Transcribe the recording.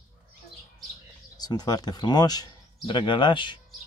Sunt foarte frumoși, drăgălași.